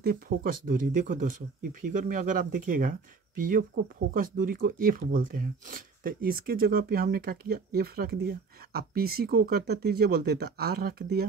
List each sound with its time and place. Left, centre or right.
0.0 s speech: right